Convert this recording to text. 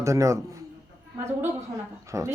धन्यवाद. माझं डोकं खाऊ नका. हा.